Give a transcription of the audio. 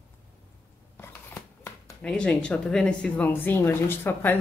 Aí, gente, ó, tá vendo esses vãozinhos? A gente só faz